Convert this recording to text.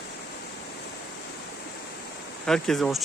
Herkese hoşça.